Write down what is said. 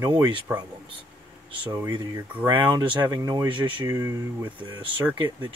Noise problems. So either your ground is having noise issue with the circuit that